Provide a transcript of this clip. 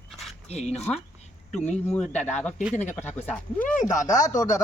হেৰি নহয়, তুমি মোৰ দাদা আগত কেলৈ তেনেকৈ কথা কৈছা? দাদা, তোৰ দাদা।